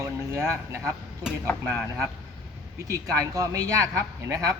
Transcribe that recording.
เนื้อนะครับทุเรียนออกมานะครับ วิธีการก็ไม่ยากครับเห็นไหมครับ